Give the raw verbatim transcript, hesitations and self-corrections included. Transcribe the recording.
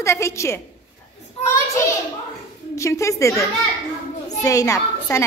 Dəfə iki. On iki. Kim tez dedi? Zeynəb. Sən.